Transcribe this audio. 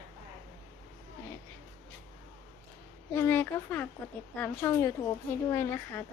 ยังไงก็ฝากกดติดตามช่อง YouTube ให้ด้วยนะคะ